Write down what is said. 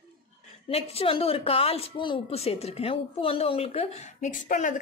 Next வந்து ஒரு 1/4 spoon உப்பு சேர்த்துருக்கேன். உப்பு வந்து உங்களுக்கு மிக்ஸ் பண்ணதுக்கு.